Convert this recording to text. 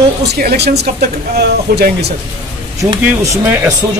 तो उसके इलेक्शंस कब तक हो जाएंगे सर? क्योंकि उसमें एसओ।